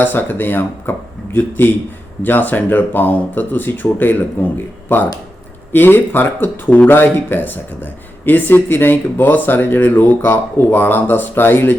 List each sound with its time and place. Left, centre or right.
0.0 s speech: left